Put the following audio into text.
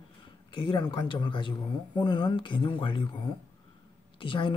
계획이라는 관점을 가지고, owner는 개념 관리고 디자인은